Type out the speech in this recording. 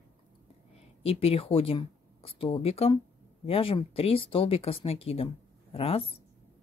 И переходим к столбикам. Вяжем 3 столбика с накидом. Раз,